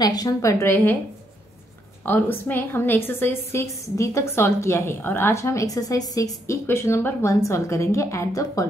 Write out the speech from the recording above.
Fraction पढ़ रहे हैं और उसमें हमने एक्सरसाइज 6D तक सॉल्व किया है और आज हम exercise 6E question number 1 solve करेंगे, add the.